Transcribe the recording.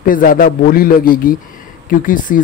पे ज़्यादा बोली लगेगी, क्योंकि।